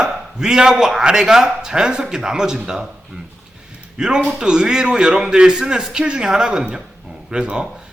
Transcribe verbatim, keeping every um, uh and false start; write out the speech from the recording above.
위하고 아래가 자연스럽게 나눠진다. 음. 이런 것도 의외로 여러분들이 쓰는 스킬 중에 하나거든요. 어, 그래서.